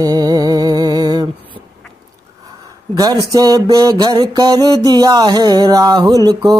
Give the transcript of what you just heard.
घर से बेघर कर दिया है राहुल को।